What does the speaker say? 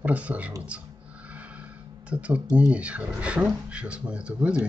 Просаживаться. Это тут не есть хорошо. Сейчас мы это выдвинем.